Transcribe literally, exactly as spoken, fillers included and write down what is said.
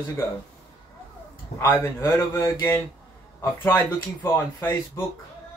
Ago. I haven't heard of her again. I've tried looking for her on Facebook.